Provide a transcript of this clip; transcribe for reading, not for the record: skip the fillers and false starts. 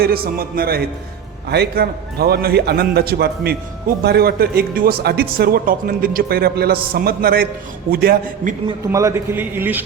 पैरे समजणार आहेत. आहे का भावांनो ही आनंदाची बातमी? खूप भारी वाटतं. एक दिवस आधीच सर्व टॉप नंदींचे पैरे आपल्याला समजणार आहेत. उद्या मी तुम्हाला देखील इलिश.